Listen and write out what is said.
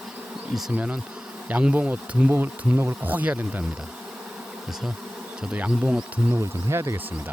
있으면은 양봉업 등록을 꼭 해야 된답니다. 그래서 저도 양봉업 등록을 좀 해야 되겠습니다.